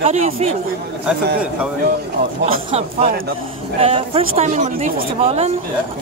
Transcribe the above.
How do you feel? I feel good. How are you? I'm fine. First time in Melodifestivalen.